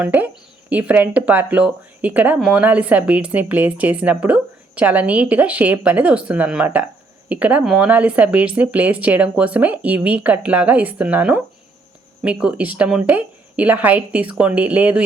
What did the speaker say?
అంటే ఈ ఫ్రంట్ పార్ట్లో ఇక్కడ మోనాలిసా బీడ్స్ని ప్లేస్ చేసినప్పుడు చాలా నీట్గా షేప్ అనేది వస్తుందన్నమాట. ఇక్కడ మోనాలిసా బీడ్స్ని ప్లేస్ చేయడం కోసమే ఈ we cut లాగా ఇస్తున్నాను. మీకు ఇష్టం ఉంటే ఇలా హైట్ తీసుకోండి, లేదు.